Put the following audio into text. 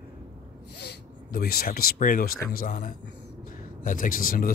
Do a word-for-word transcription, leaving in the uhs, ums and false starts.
That we have to spray those things on it. That takes us into the